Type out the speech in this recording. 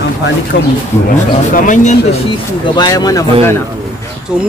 Amfani kanmu kamar yadda shi shugaba ya mana magana. To.